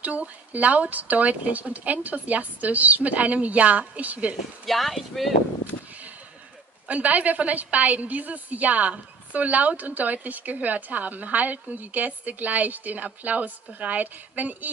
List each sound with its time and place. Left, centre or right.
0.0 s a woman's voice: right
4.6 s speech: centre
6.9 s a woman's voice: right